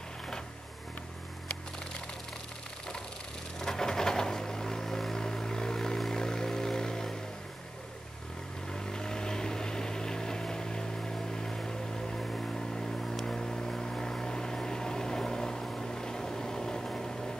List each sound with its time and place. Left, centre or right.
3.5 s a sound: centre
6.1 s vehicle: centre
8.7 s vehicle: centre